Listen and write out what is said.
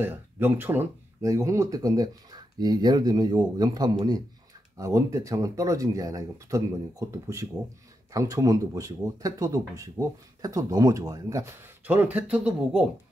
명초는 이거 홍무 때 건데, 예를 들면 요 연판문이 원대처럼 떨어진 게 아니라 이거 붙은 거니까 그것도 보시고, 당초문도 보시고, 태토도 보시고, 태토도 너무 좋아요. 그러니까 저는 태토도 보고.